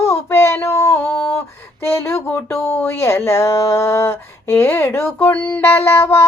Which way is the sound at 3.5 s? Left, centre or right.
Left.